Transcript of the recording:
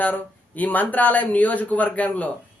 ఈ మంత్రాలయం నియోజకవర్గంలో.